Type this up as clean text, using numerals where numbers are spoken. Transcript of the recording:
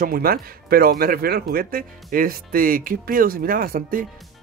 Muy mal, pero me refiero al juguete. ¿Qué pedo? Se mira bastante.